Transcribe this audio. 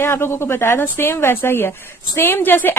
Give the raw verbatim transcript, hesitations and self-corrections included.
आप लोगों को बताया था सेम वैसा ही है, सेम जैसे।